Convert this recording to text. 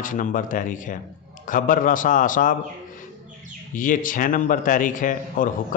Number तहरीक है। खबर रसा आसाब ये 6 नंबर तहरीक है। और हुक्म।